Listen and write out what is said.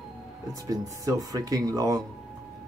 It's been so freaking long.